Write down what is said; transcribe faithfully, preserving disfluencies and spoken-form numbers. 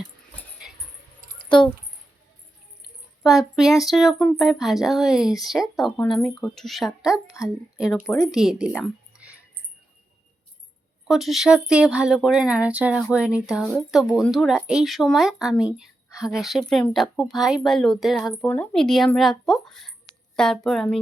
তো পেঁয়াজটা যখন প্রায় ভাজা হয়ে এসছে তখন আমি কচুর শাকটা ভালো এর ওপরে দিয়ে দিলাম। কচুর শাক দিয়ে ভালো করে নাড়াচাড়া হয়ে নিতে হবে। তো বন্ধুরা, এই সময় আমি গ্যাসের ফ্লেমটা খুব হাই বা লোতে রাখবো না, মিডিয়াম রাখবো। তারপর আমি।